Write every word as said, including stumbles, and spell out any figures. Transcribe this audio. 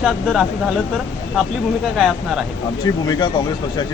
जर असं झालं तर आपली भूमिका काय असणार आहे? आमची भूमिका काँग्रेस पक्षाची.